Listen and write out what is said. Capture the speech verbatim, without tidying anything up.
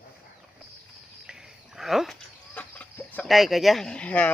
เอา ได้ก็จะหา